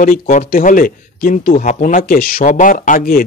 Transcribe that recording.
করতে হলে কিন্তু আপনাকে সবার আগে।